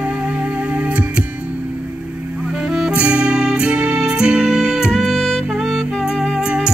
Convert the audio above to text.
(no speech)